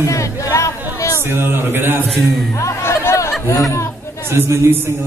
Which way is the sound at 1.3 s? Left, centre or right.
Right.